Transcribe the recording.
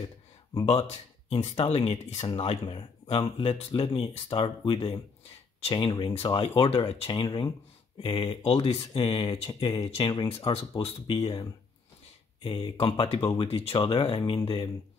But installing it is a nightmare. Let me start with the chainring. So I order a chainring. All these chainrings are supposed to be compatible with each other. I mean, the